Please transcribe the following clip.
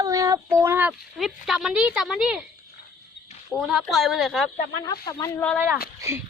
ตรงนี้ครับปูนะครับ รีบจับมันดิจับมันดิ ปูนะครับปล่อยมันเลยครับ จับมันครับจับมันรออะไรล่ะ